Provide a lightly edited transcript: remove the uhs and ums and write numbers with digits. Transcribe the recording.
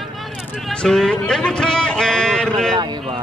सो overthrow और।